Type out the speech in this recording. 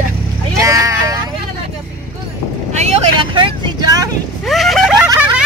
Jang. Ayaw, kay nag-hurt si Jang.